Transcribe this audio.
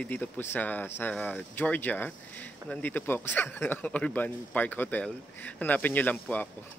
Dito po sa Georgia. Nandito po ako sa Urban Park Hotel. Hanapin niyo lang po ako.